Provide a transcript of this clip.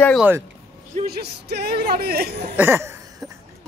She was just staring at it.